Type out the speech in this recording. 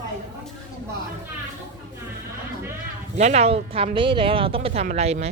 แล้วเราทำนี่แล้วเราต้องไปทำอะไรไหม?